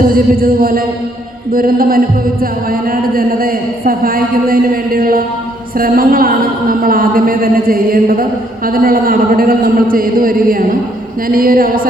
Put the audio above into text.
സൂചിപ്പിച്ചതുപോലെ ദുരന്തമനുഭവിച്ച വയനാട് ജനതയെ സഹായിക്കുന്നതിന് വേണ്ടിയുള്ള ശ്രമങ്ങളാണ് നമ്മൾ ആദ്യമേ തന്നെ ചെയ്യേണ്ടത്. അതിനുള്ള നടപടികൾ നമ്മൾ ചെയ്തു വരികയാണ്. ഞാൻ ഈ ഒരു അവസരം.